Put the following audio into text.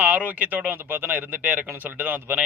ஆரோக்கியத்தோட வந்து பார்த்தோன்னா இருந்துகிட்டே இருக்கணும்னு சொல்லிட்டு தான் வந்து பார்த்தீங்கன்னா.